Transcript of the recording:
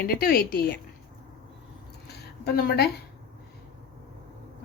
വേണ്ടിയിട്ട് വെയിറ്റ് ചെയ്യാം. അപ്പം നമ്മുടെ